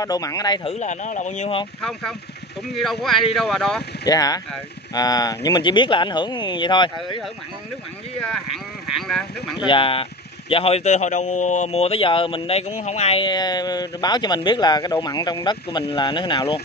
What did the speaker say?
Độ mặn ở đây thử là nó là bao nhiêu không? Không, không, cũng như đâu có ai đi đâu mà đo. Vậy hả? Ừ. À, nhưng mình chỉ biết là ảnh hưởng vậy thôi. Ừ, ảnh hưởng mặn, nước mặn với hạn nè, nước mặn thôi. Dạ. Dạ, từ hồi đầu mùa tới giờ mình đây cũng không ai báo cho mình biết là cái độ mặn trong đất của mình là như thế nào luôn.